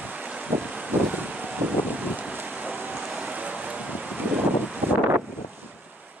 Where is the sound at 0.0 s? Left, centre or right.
Right.